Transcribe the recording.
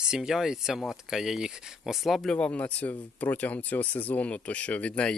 Сім'я і ця матка, я їх ослаблював протягом цього сезону, то що від неї.